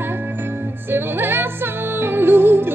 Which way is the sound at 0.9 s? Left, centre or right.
Right.